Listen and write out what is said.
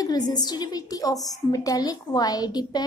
Resistivity of metallic wire depends.